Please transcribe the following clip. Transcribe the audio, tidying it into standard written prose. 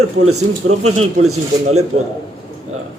Policing, professional policing பண்ணாலே போதும்.